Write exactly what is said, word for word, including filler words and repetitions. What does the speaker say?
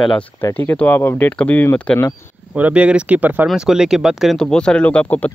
फैला सकता है, ठीक है। तो आप अपडेट कभी भी मत करना। और अभी अगर इसकी परफॉर्मेंस को लेके बात करें तो बहुत सारे लोग आपको पता।